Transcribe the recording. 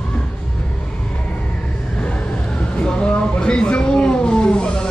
Prison.